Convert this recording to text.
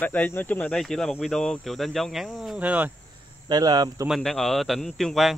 Đây nói chung là đây chỉ là một video kiểu đánh dấu ngắn thế thôi. Đây là tụi mình đang ở tỉnh Tuyên Quang.